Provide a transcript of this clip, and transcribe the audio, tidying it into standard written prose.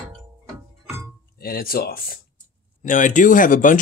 And it's off. Now I do have a bunch